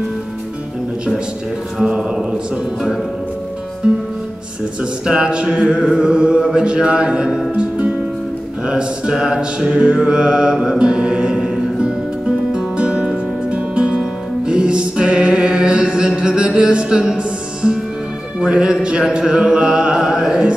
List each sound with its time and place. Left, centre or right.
1.8 s music: centre
5.0 s music: centre
19.0 s a sound: centre